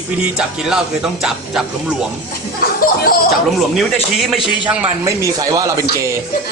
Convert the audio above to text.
วิธีจับกินเหล้าคือต้องจับหลวมๆจับหลวมๆนิ้วจะชี้ไม่ชี้ช่างมันไม่มีใครว่าเราเป็นเกย์